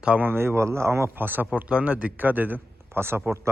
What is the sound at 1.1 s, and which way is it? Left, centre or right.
Speech, right.